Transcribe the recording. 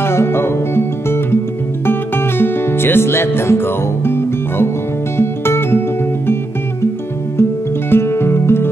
Just let them go. Oh.